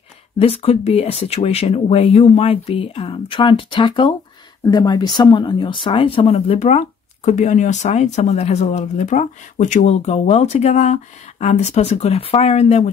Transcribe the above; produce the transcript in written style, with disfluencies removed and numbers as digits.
This could be a situation where you might be trying to tackle, and there might be someone on your side, someone of Libra could be on your side, someone that has a lot of Libra, which you will go well together. This person could have fire in them, which